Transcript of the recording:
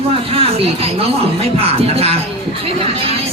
ว่าถ้าบีดของน้องอ๋อมไม่ผ่านนะคะ ไม่ผ่าน